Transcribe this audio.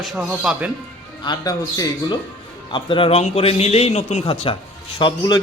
সহ পাবেন। আড্ডা হচ্ছে এইগুলো, আপনারা রং করে নিলেই নতুন খাঁচা সবগুলো।